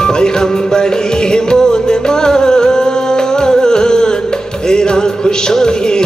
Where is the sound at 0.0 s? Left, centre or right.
Centre.